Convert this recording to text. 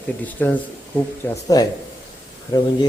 ते डिस्टन्स खूप जास्त आहे खरं म्हणजे.